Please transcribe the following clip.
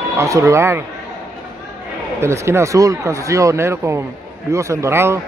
A su rival de la esquina azul, calzoncillo negro con vivos en dorado.